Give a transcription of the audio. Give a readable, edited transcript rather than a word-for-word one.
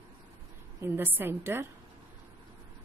in the center.